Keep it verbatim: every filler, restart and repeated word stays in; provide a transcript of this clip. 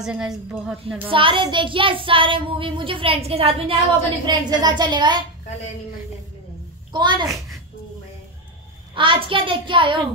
बहुत नाराज। सारे देखिए सारे मूवी, मुझे फ्रेंड्स के साथ भी नहीं आया, वो अपने फ्रेंड्स के साथ चले गए। कल एनिमल देखने जाएंगे। कौन? तू, मैं। आज क्या देख के आए हो?